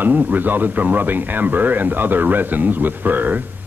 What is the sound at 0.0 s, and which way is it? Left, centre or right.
Speech, right.